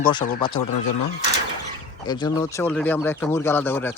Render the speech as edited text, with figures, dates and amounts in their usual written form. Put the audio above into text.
বসাবো বাচ্চা ফোটানোর জন্য। এর জন্য হচ্ছে অলরেডি আমরা একটা মুরগি আলাদা করে রাখছি।